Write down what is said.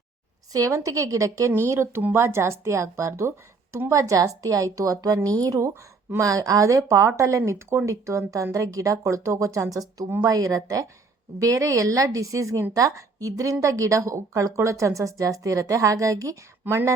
ಸೇವಂತಿಗೆ ಗಿಡಕ್ಕೆ ನೀರು ತುಂಬ ಜಾಸ್ತಿ ಆಗಬಾರ್ದು. ತುಂಬ ಜಾಸ್ತಿ ಆಯಿತು ಅಥವಾ ನೀರು ಅದೇ ಪಾಟಲ್ಲೇ ನಿಂತ್ಕೊಂಡಿತ್ತು ಅಂತಂದರೆ ಗಿಡ ಕೊಳ್ತೋಗೋ ಚಾನ್ಸಸ್ ತುಂಬ ಇರುತ್ತೆ. ಬೇರೆ ಎಲ್ಲ ಡಿಸೀಸ್ಗಿಂತ ಇದರಿಂದ ಗಿಡ ಕಳ್ಕೊಳ್ಳೋ ಚಾನ್ಸಸ್ ಜಾಸ್ತಿ ಇರುತ್ತೆ. ಹಾಗಾಗಿ ಮಣ್ಣನ್ನು.